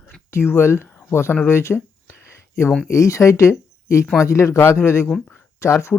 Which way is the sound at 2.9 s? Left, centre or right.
Left.